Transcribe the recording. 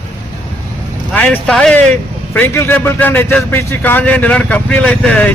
ఆయన స్థాయి Franklin Templeton, HSBC, కాంజెంట్ ఇలాంటి కంపెనీలు అయితే.